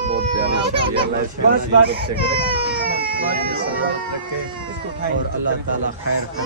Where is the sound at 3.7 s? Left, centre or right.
Right.